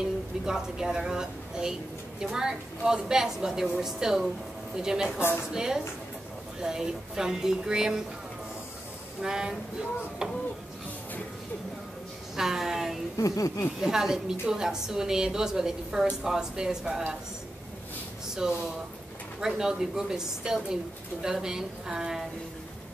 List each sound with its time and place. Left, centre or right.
0.5 s a woman's voice: centre
9.2 s a woman's voice: centre
12.4 s speech: centre
13.2 s speech: left
13.7 s a woman's voice: centre
18.4 s a woman's voice: centre